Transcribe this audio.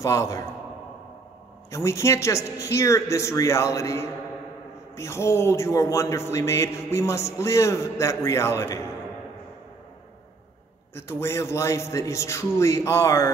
Father. And we can't just hear this reality. Behold, you are wonderfully made. We must live that reality. That the way of life that is truly ours.